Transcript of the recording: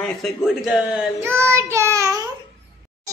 Good girl.